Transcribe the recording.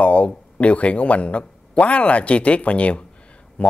Độ điều khiển của mình nó quá là chi tiết và nhiều.